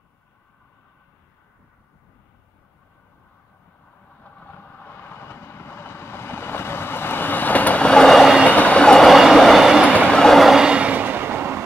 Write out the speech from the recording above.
(no speech)